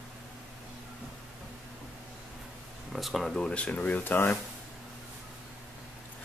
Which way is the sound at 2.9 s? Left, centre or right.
Centre.